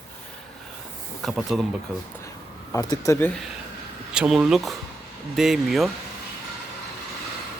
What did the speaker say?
Kapatalım bakalım. Artık tabi çamurluk değmiyor.